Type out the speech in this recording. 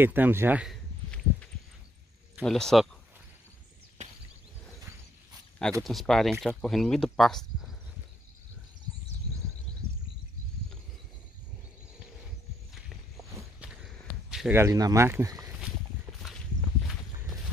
Esquentando já. Olha só. Água transparente, ó, correndo no meio do pasto. Chegar ali na máquina.